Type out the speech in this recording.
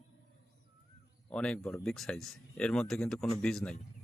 অনেক বড়, big size. এর মধ্যে কিন্তু কোনো বীজ নাই।